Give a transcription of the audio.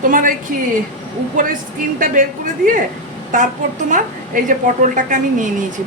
তোমার এই উপরের স্কিনটা বের করে দিয়ে তারপর তোমার এই যে পটলটাকে আমি নিয়ে নিয়েছি।